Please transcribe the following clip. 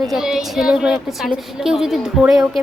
যে একটা ছেলে হয়ে একটা ছেলে কেউ যদি ধরে ওকে।